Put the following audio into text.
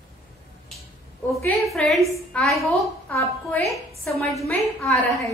Okay friends, I hope आपको ये समझ में आ रहा है।